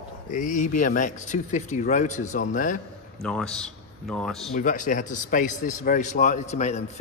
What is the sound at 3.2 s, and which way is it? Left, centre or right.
A man's voice, centre.